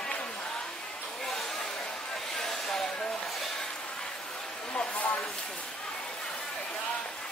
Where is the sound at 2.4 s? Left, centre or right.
Centre.